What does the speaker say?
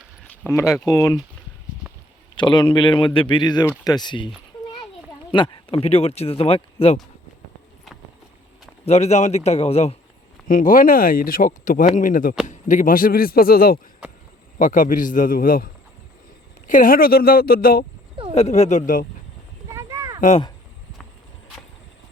আমরা এখন চলন বিলের মধ্যে ব্রিজে উঠতেছি। না, আমি ভিডিও করছি তো তোমাকে। যাও যাও রিজা, আমার দিক তাকাও, যাও। ভয় নাই, এটা শক্ত, ভাঙবি না তো। এটা কি বাঁশের ব্রিজ পাচ্ছ? যাও, পাকা ব্রিজ দাও, যাও। খেলে হাঁটো, দৌড় দাও, দৌড় দাও, দৌড় দাও। হ্যাঁ।